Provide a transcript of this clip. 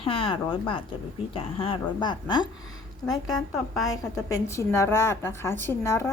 500 บาทจ้ะพี่จ๋า500 บาทนะ รายการต่อไปค่ะจะเป็นชินราชนะคะ ชินรา